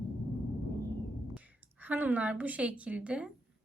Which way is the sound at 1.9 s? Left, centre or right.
Centre.